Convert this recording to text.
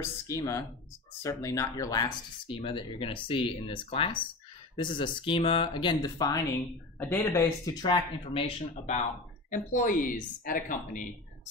Schema, certainly not your last schema that you're going to see in this class. This is a schema, again, defining a database to track information about employees at a company.